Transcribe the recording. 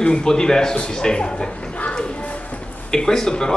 Un po' diverso si sente. E questo però